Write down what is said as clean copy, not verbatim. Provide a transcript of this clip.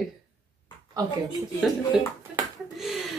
Okay.